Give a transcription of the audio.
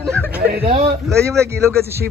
Ay na. Layo mo nagilugan si.